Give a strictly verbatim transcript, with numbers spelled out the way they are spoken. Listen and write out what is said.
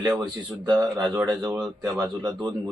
गेल्या वर्षी सुद्धा राजवाड्याजवळ त्या बाजूला दोन.